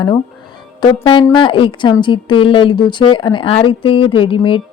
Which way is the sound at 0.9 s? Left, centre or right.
Centre.